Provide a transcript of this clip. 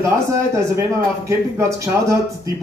Da seid. Also wenn man auf dem Campingplatz geschaut hat, die